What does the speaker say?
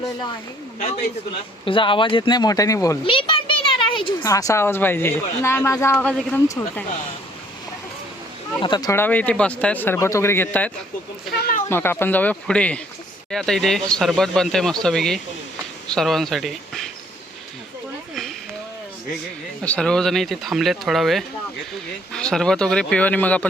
तुझा आवाज येत नाही, मोठ्याने बोल. मी पण पिणार आहे ज्यूस. असा आवाज पाहिजे. नाही, माझा आवाज एकदम छोटा आहे. आता थोडा वेळ इथे बसतायत, सरबत वगैरे घेतायत, मग आपण जाऊया पुढे. आता इथे सरबत बनतंय मस्तपैकी सर्वांसाठी. सर्वजण इथे थांबलेत थोडा वेळ, सरबत वगैरे पिऊ आणि मग आपण.